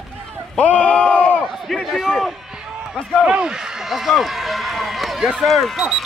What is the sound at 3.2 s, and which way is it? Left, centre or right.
Speech, right.